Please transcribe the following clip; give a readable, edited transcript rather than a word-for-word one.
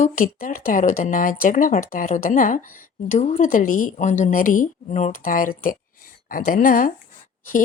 ಕಿತ್ತಾಡ್ತಾ ಇರೋದನ್ನು, ಜಗಳವಾಡ್ತಾ ಇರೋದನ್ನು ದೂರದಲ್ಲಿ ಒಂದು ನರಿ ನೋಡ್ತಾ ಇರುತ್ತೆ. ಅದನ್ನು.